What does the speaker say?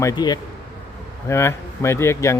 Mighty X ใช่ไหม Mighty X ยัง